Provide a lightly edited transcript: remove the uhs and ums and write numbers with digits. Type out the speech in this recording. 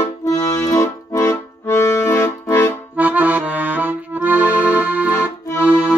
(no speech)